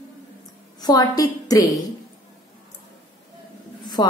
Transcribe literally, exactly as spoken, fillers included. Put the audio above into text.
forty-three.